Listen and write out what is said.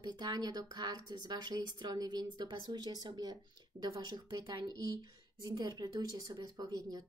Pytania do kart z Waszej strony, więc dopasujcie sobie do Waszych pytań i zinterpretujcie sobie odpowiednio.